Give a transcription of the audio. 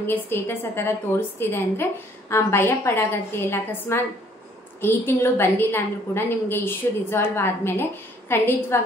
ನಿಮಗೆ ಸ್ಟೇಟಸ್ ಆ ಥರ ತೋರಿಸ್ತಿದೆ ಅಂದರೆ ಭಯ ಪಡೋಗತ್ಯ ಇಲ್ಲ. ಅಕಸ್ಮಾತ್ ಈ ತಿಂಗಳು ಬಂದಿಲ್ಲ ಅಂದರೂ ಕೂಡ ನಿಮಗೆ ಇಶ್ಯೂ ರಿಸಾಲ್ವ್ ಆದಮೇಲೆ ಖಂಡಿತವಾಗ್ಲೂ.